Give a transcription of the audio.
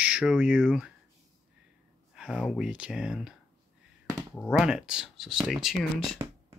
Show you how we can run it. So stay tuned.